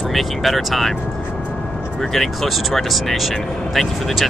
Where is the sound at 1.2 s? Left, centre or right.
Left.